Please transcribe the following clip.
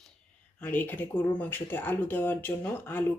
আর এখানে গরুর মাংসতে আলু দেওয়ার জন্য আলু।